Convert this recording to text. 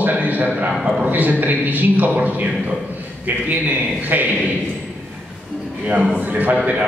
Salir de esa trampa? Porque ese 35% que tiene Heidi, digamos, que le falte la